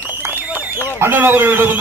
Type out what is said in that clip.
அண்ணன் அவர்களிடம்.